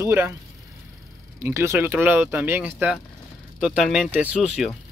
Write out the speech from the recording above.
Dura. Incluso el otro lado también está totalmente sucio.